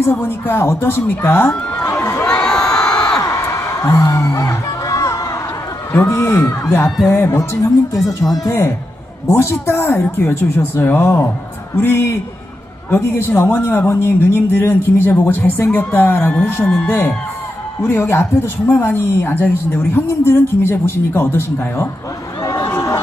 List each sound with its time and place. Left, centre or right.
0.0 s speech: left
2.2 s crowd: centre
3.2 s music: left
5.9 s speech: left
8.1 s speech: left
9.3 s speech: left
22.4 s run: left